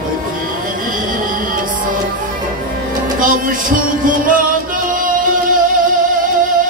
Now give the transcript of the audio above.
Kavuşur kumana.